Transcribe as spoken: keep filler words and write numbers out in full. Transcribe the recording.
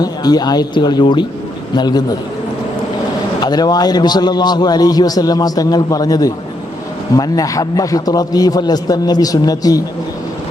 ഈ ആയത്തുകളിലൂടെ നൽകുന്നത്. ആദരവായ നബി സല്ലല്ലാഹു അലൈഹി വസല്ലമ തങ്ങൾ പറഞ്ഞത്, മൻ അഹബ്ബ ഫിത്രത്തി ഫലസ്തന്ന ബി സുന്നത്തി.